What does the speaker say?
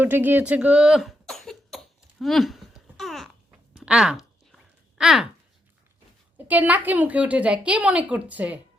উঠে গিয়েছে গো। হুম। আ আ কে নাকে মুখে উঠে যায়, কে মনে করছে?